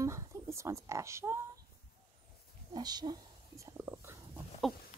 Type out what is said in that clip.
I think this one's Asha. Asha, let's have a look. Oh.